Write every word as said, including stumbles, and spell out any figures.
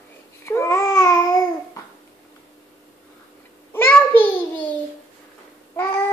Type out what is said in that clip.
No, baby.